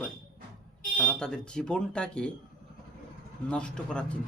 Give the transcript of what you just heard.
করে? তারা তাদের জীবনটাকে নষ্ট করার চিন্তা।